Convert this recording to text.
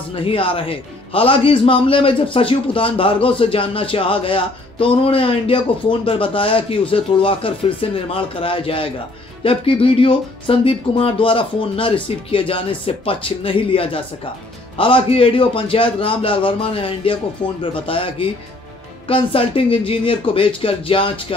नहीं आ रहे। हालांकि इस मामले में जब सचिव प्रधान भार्गव से जानना चाहा गया तो उन्होंने इंडिया को फोन पर बताया कि उसे तोड़वाकर फिर से निर्माण कराया जाएगा, जबकि बीडीओ संदीप कुमार द्वारा फोन न रिसीव किए जाने से पक्ष नहीं लिया जा सका। हालांकि एडीओ पंचायत रामलाल वर्मा ने इंडिया को फोन पर बताया कि कंसल्टिंग इंजीनियर को भेजकर जांच।